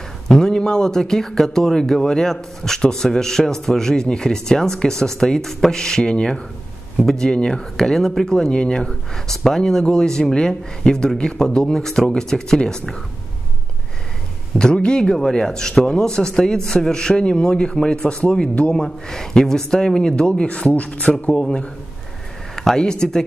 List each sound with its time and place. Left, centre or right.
0.3 s speech: centre
14.6 s speech: centre
18.8 s speech: centre